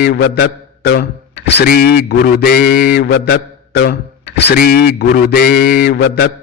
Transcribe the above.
Datta, Shri Gurudev Datta, Shri Gurudev Datta.